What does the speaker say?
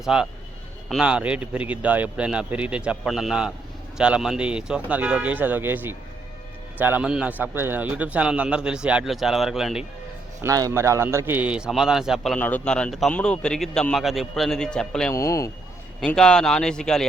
అన్న రేటు పెరిగిద్దా, ఎప్పుడైనా పెరిగితే చెప్పండి అన్న. చాలామంది చూస్తున్నారు, ఇదొక ఏసీ అదొక ఏసీ. చాలామంది నాకు subscribe YouTube channel ఉంది, అందరూ తెలిసి యాడ్లో చాలా వరకు అండి. అన్న మరి వాళ్ళందరికీ సమాధానం చెప్పాలని అడుగుతున్నారంటే, తమ్ముడు పెరిగిద్దమ్మా కదా ఎప్పుడనేది చెప్పలేము, ఇంకా నాన్ ఏసీ కాలు.